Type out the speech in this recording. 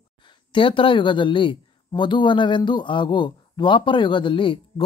ತ್ರೇತಾಯುಗದಲ್ಲಿ ಮಧುವನವೆಂದು ಹಾಗೂ ದ್ವಾಪರ ಯುಗದಲ್ಲಿ.